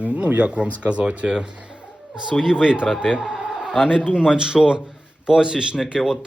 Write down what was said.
Ну, як вам сказати, свої витрати, а не думати, що пасічники от.